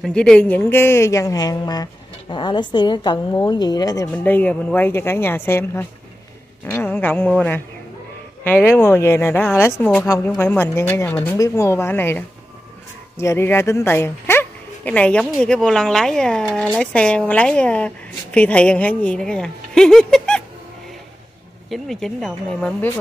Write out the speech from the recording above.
Mình chỉ đi những cái gian hàng mà Alexi nó cần mua cái gì đó thì mình đi rồi mình quay cho cả nhà xem thôi. Đó, ông Cộng mua nè, hai đứa mua về nè đó, Alex mua không chứ không phải mình nha cả nhà, mình không biết mua ba cái này đâu. Giờ đi ra tính tiền. Hả? Cái này giống như cái vô lăng lái xe, lái phi thuyền hay gì đó cả nhà. 99 đồng này mình không biết.